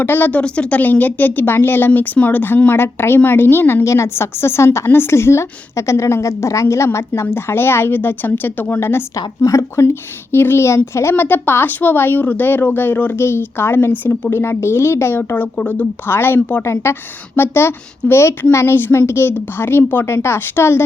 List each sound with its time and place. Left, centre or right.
0.0 s speech: left
1.9 s speech: left
9.1 s a woman's voice: left
9.8 s speech: left
11.1 s speech: left
15.5 s speech: left
16.0 s speech: left